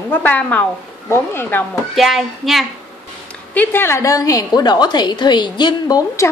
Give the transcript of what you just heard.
Có 3 màu, 4.000 đồng một chai nha. Tiếp theo là đơn hàng của Đỗ Thị Thùy Dinh, 400.